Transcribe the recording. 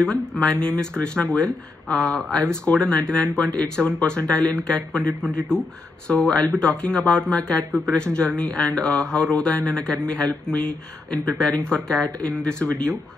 Everyone, my name is Krishna Goel. I have scored a 99.87 percentile in CAT 2022. So I'll be talking about my CAT preparation journey and how Roda and Unacademy helped me in preparing for CAT in this video.